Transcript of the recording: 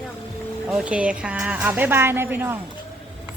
โอเคค่ะ เอาบ๊ายบายนะพี่น้อง